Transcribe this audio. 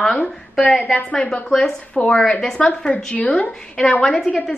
But that's my book list for this month, for June, and I wanted to get this